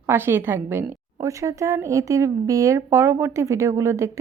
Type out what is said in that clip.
পাশেই থাকবেন। উৎসাহ জাহান ইতির বিয়ের পরবর্তী ভিডিওগুলো দেখতে।